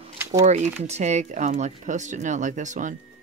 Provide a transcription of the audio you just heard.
Or you can take like a post-it note like this one.